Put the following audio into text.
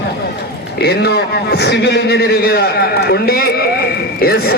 ఎన్నో civil engineer గా ఉండి ఎస్.